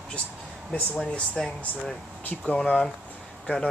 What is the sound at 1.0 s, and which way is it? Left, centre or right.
Speech, left.